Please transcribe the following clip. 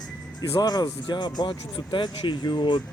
І зараз я бачу цю течію.